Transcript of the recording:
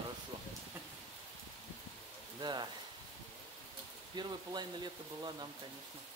Хорошо. Да. Первая половина лета была нам, конечно,